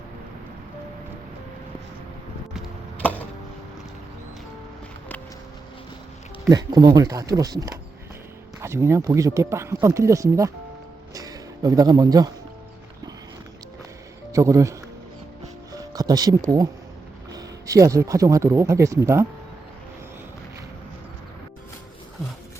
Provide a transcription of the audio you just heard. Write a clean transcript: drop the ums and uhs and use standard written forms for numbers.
네, 구멍을 다 뚫었습니다. 아주 그냥 보기 좋게 빵빵 뚫렸습니다. 여기다가 먼저 저거를 갖다 심고 씨앗을 파종하도록 하겠습니다.